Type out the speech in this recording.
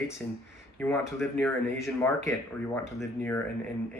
And you want to live near an Asian market, or you want to live near an